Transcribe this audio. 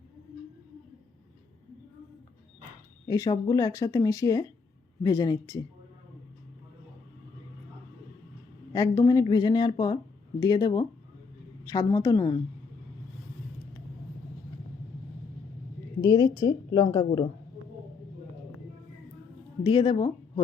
এই সবগুলো একসাথে মিশিয়ে ভেজে নিচ্ছি। 1-2 মিনিট ভেজে নেওয়ার পর দিয়ে দেব স্বাদ মতো নুন, দিয়ে দিচ্ছি লঙ্কা গুঁড়ো, দিয়ে দেব।